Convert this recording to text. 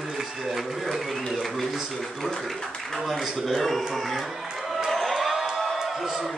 We're here for the release of the record. Minus the Bear, we're from here. Just so you